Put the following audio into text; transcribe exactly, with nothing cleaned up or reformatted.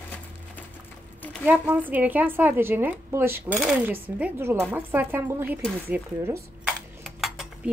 Yapmanız gereken sadece ne? Bulaşıkları öncesinde durulamak. Zaten bunu hepimiz yapıyoruz.